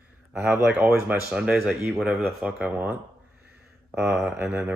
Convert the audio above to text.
I have like always my Sundays, I eat whatever the fuck I want. And then the